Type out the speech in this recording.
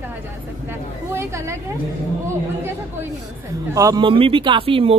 कहा जा सकता है। वो एक अलग है, वो उन जैसा कोई नहीं हो सकता। और मम्मी भी काफ़ी।